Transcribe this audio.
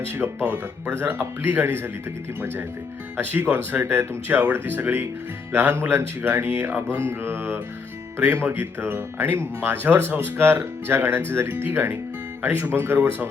गप्पा होतात, पण जर आपली गाणी झाली तर किती मजा येते. अशी कॉन्सर्ट आहे. तुमची आवडती सगळी लहान मुलांची गाणी, अभंग, प्रेमगीतं आणि माझ्यावर संस्कार ज्या गाण्यांची झाली ती गाणी आणि शुभंकरवर संस्कार.